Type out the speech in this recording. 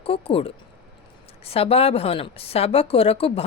కూడు. సభాభవనం, సభ కొరకు.